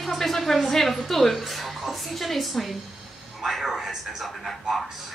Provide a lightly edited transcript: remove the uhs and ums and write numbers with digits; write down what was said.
Uma pessoa que vai morrer no futuro? Eu tô sentindo isso com ele. My arrowheads ends up in that box.